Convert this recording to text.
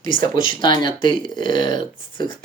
Після прочитання цих.